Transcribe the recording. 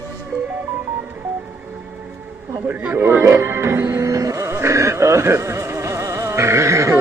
আমার কি হবে মা?